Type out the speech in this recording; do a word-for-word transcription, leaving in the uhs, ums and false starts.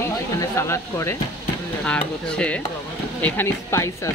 এখানে সালাড করে, আর হচ্ছে এখানে স্পাইস।